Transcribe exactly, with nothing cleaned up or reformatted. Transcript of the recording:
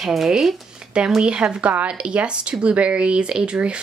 Okay, then we have got Yes to Blueberries, Adri.